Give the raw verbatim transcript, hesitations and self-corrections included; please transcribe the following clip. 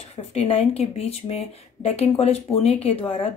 उनसठ के बीच में डेक्कन कॉलेज पुणे के द्वारा।